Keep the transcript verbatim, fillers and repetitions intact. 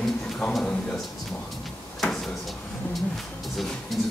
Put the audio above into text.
Kann man dann erst was machen, größere Sachen. Mhm. Also.